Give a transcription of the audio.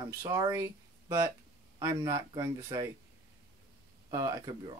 I'm sorry, but I'm not going to say, I could be wrong.